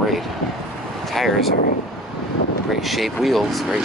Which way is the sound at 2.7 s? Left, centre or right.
Centre.